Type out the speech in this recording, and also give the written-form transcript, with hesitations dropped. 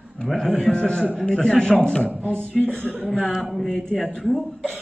Ouais, Et, ça se chante, ça. Ensuite, on a été à Tours.